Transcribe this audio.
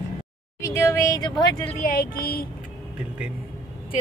Video में जो बहुत जल्दी आएगी। Till then.